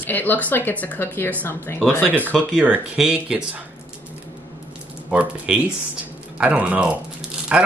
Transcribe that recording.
It looks like it's a cookie or something. It looks like a cookie or a cake. It's or paste? I don't know.